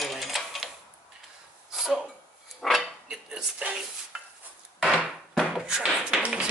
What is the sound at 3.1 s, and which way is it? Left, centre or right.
Dishes, centre.